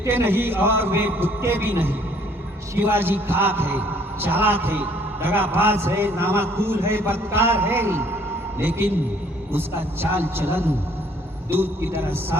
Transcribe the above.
नहीं और वे कुत्ते भी नहीं। शिवाजी घात है, चालाक है, दगाबाज है, नामाकूल है, बदकार है, लेकिन उसका चाल चलन दूध की तरह।